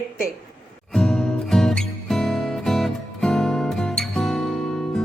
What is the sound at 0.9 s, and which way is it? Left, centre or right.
Music, centre.